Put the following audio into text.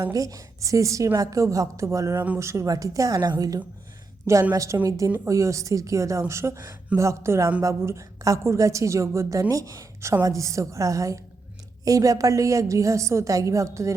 সঙ্গে শ্রী শ্রী মাকেও ভক্ত বলরাম বসুর বাটিতে আনা হইল। জন্মাষ্টমীর দিন ওই অস্থির কিয়দংশ ভক্ত রামবাবুর কাঁকুড়গাছি যজ্ঞোদ্যানে সমাধিস্থ করা হয়। এই ব্যাপার লইয়া গৃহস্থ ও ত্যাগী ভক্তদের।